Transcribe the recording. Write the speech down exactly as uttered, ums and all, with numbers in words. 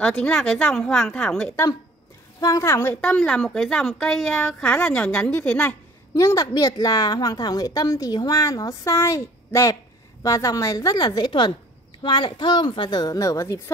Đó chính là cái dòng Hoàng Thảo Nghệ Tâm. Hoàng Thảo Nghệ Tâm là một cái dòng cây khá là nhỏ nhắn như thế này. Nhưng đặc biệt là Hoàng Thảo Nghệ Tâm thì hoa nó sai, đẹp và dòng này rất là dễ thuần. Hoa lại thơm và dở nở vào dịp xuân.